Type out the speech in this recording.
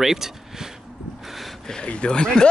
Raped. How you doing?